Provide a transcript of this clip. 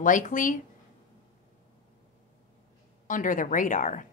Likely under the radar.